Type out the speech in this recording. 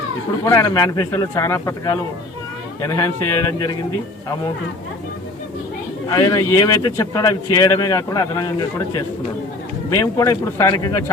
ఇప్పుడు కూడా ఆయన మేనిఫెస్టోలో చాలా పథకాలు ఎన్హాన్స్ చేయడం జరిగింది. అమౌంట్ ఆయన ఏవైతే చెప్తాడో అవి చేయడమే కాకుండా అదనంగా కూడా చేస్తున్నాడు. మేము కూడా ఇప్పుడు స్థానికంగా.